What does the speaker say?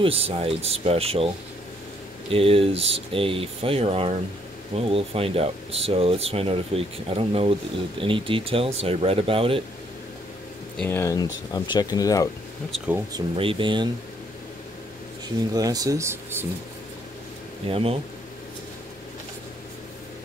Suicide Special is a firearm. Well, we'll find out. So let's find out if we can, I don't know any details. I read about it and I'm checking it out. That's cool. Some Ray-Ban shooting glasses, some ammo.